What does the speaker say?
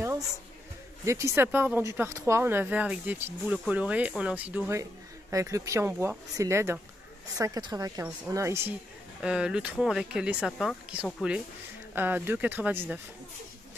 Des petits sapins vendus par 3. On a vert avec des petites boules colorées. On a aussi doré avec le pied en bois. C'est LED. 5,95. On a ici le tronc avec les sapins qui sont collés à 2,99.